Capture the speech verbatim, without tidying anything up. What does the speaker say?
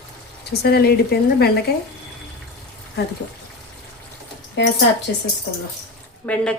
చూసారా ఎలా ఇడిపోయిందో బెండకాయ? అదిగో, గ్యాస్ ఆఫ్ చేసేసుకుందాం. బెండకాయ.